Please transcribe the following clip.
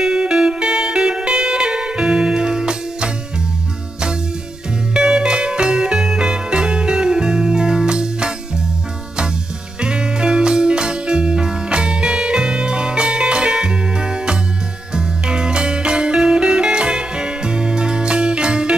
(no speech)